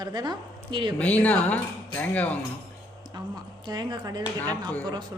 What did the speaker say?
Video மெயினாக தேங்காய் வாங்கணும். ஆமாம், தேங்காய் கடையில் கேட்டால் 40 ரூபா.